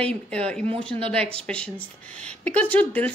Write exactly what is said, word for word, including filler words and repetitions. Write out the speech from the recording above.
Emotion और the expressions, because जो दिल।